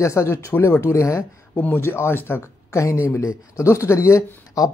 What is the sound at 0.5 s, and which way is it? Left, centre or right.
Speech, left.